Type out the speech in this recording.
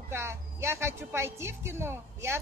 Я хочу пойти в кино. Я.